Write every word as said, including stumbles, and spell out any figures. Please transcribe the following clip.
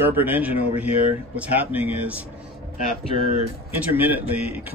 Starboard engine over here, what's happening is after intermittently it